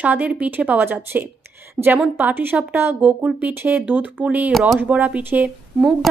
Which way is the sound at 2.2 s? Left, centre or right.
Right.